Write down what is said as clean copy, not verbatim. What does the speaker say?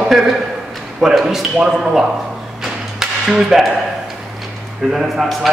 Pivot, but at least one of them are locked. Two is bad, because then it's not sliding.